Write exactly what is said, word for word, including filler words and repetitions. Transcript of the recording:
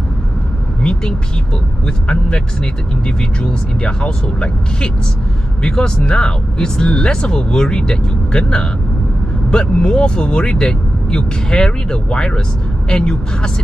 Meeting people with unvaccinated individuals in their household, like kids, because now it's less of a worry that you kena, but more of a worry that you carry the virus and you pass it.